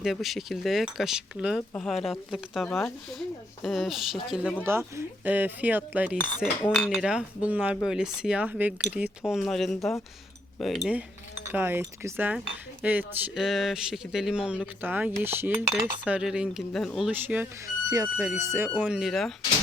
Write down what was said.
De bu şekilde kaşıklı baharatlık da var. Şu şekilde bu da fiyatları ise 10 lira. Bunlar böyle siyah ve gri tonlarında böyle gayet güzel. Evet, şu şekilde limonluk da yeşil ve sarı renginden oluşuyor. Fiyatları ise 10 lira.